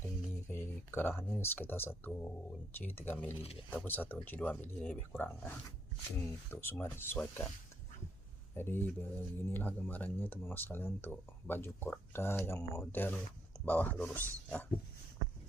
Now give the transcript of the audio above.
Tinggi kerahannya sekitar 1 inci 3 mili ataupun 1 inci 2 mili lebih kurang ya. Mungkin untuk semua disesuaikan. Jadi beginilah gambarannya teman-teman sekalian untuk baju kurta yang model bawah lurus ya.